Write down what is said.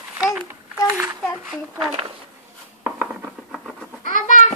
אבא.